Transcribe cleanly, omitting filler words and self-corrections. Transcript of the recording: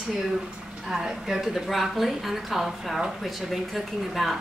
To go to the broccoli and the cauliflower, which have been cooking about